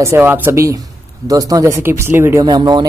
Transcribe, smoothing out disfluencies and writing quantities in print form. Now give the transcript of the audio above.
कैसे हो आप सभी दोस्तों। जैसे कि पिछली वीडियो में हम लोगों ने